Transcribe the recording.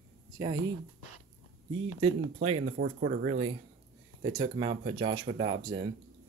So yeah, he didn't play in the fourth quarter, really. They took him out and put Joshua Dobbs in.